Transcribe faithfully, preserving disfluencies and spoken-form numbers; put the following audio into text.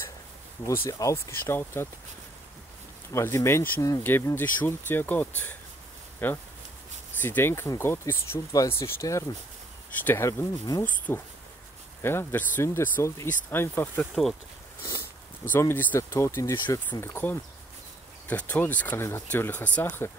Wo sie aufgestaut hat, weil die Menschen geben die Schuld ja Gott. Ja? Sie denken, Gott ist schuld, weil sie sterben. Sterben musst du. Ja? Der Sünde Sold ist einfach der Tod. Somit ist der Tod in die Schöpfung gekommen. Der Tod ist keine natürliche Sache.